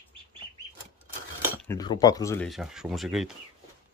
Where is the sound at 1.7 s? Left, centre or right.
Centre.